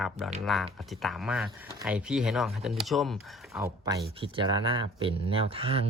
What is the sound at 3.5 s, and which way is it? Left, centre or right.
Speech, centre.